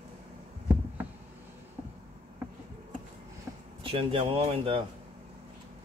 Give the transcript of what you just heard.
Ci andiamo nuovamente a